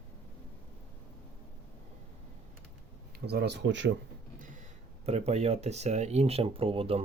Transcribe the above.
Зараз хочу припаятися іншим проводом.